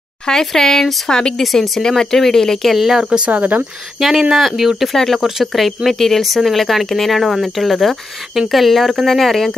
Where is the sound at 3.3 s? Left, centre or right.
Right.